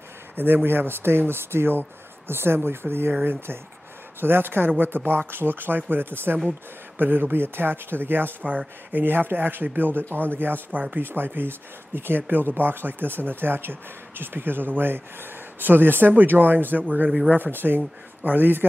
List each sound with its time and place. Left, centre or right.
0.7 s speech: right